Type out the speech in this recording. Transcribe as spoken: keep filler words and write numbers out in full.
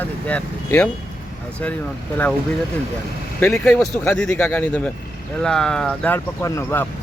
ત્યારથી. એમ? આ શેરીમાં પેલા ઊભી હતી ને ત્યારે. પેલી કઈ વસ્તુ ખાધી હતી કાકાની તમે? પેલા દાળ પકવાનનો બાપ.